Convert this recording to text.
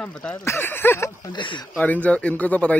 और इनको तो पता।